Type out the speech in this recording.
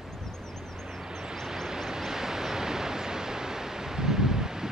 (no speech)